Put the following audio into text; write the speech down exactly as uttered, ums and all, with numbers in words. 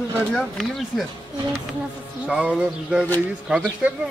Meryem, iyi misin? İyiyim, siz nasılsınız? Sağ olun, bizler de iyiyiz. Kardeşler mi?